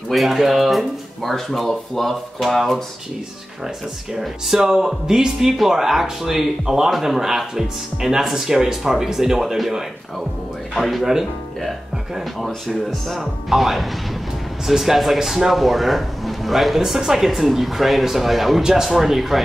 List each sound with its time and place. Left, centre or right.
0.1 s speech: centre
4.2 s speech: centre
10.7 s speech: centre
12.4 s speech: centre